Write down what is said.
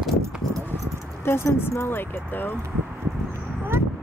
Doesn't smell like it though.